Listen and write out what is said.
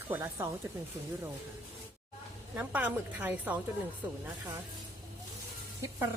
ขวดละ 2.10 ยูโรค่ะ น้ำปลาหมึกไทย 2.10 นะคะ ทิป